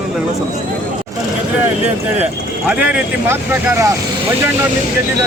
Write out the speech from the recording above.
ಗೆದ್ರೆ ಇಲ್ಲಿ ಅಂತೇಳಿ ಅದೇ ರೀತಿ ಮಾತು ಪ್ರಕಾರ ಮಂಜಣ್ಣವ್ರು ನಿಂತು ಗೆದ್ದಿದ್ದಾರೆ.